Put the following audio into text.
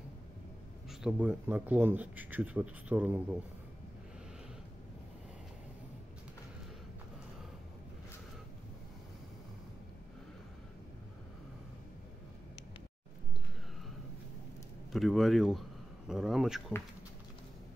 Чтобы наклон чуть-чуть в эту сторону был. Приварил рамочку.